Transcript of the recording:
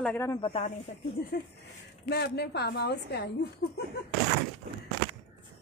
लग रहा मैं बता नहीं सकती, जैसे मैं अपने फार्म हाउस पे आई हूँ।